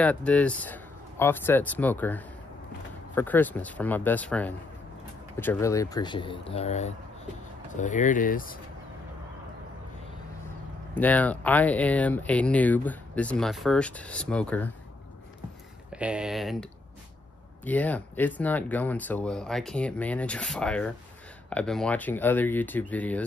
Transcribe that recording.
Got this offset smoker for Christmas from my best friend, which I really appreciate. All right, so here it is. Now, I am a noob. This is my first smoker, and yeah, it's not going so well. I can't manage a fire. I've been watching other YouTube videos.